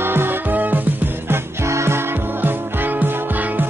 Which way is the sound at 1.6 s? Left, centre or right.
Right.